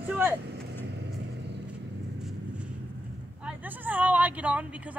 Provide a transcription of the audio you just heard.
Do it. This is how I get on because